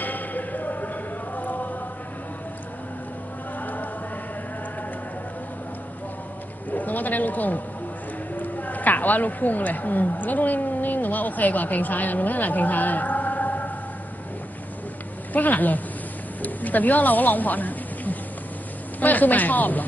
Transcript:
หนูว่าจะได้ลูกทุ่ง กะว่าลูกทุ่งเลย ลูกทุ่งนี่หนูว่าโอเคกว่าเพลงช้านะหนูไม่ถนัดเพลงช้าเลย ไม่ถนัดเลย แต่พี่ว่าเราก็ร้องเพราะนะ ไม่คือไม่ชอบเหรอ?